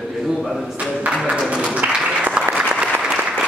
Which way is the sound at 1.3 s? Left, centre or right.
Centre.